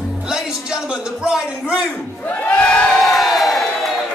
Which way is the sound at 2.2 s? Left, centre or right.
Centre.